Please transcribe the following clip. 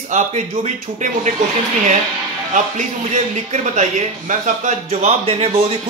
आपके जो भी छोटे मोटे क्वेश्चंस भी हैं आप प्लीज मुझे लिखकर बताइए, मैं सबका जवाब देने बहुत ही।